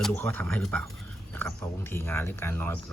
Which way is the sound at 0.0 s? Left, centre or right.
Centre.